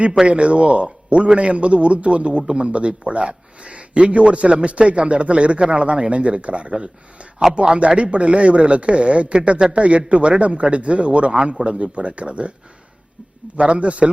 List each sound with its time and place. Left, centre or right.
0.3 s a man's voice: right
13.6 s speech: right